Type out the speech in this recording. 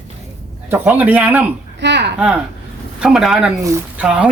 เจ้าของก็ได้ย่างนำ ค่ะ ธรรมดานั่นถ้าเฮา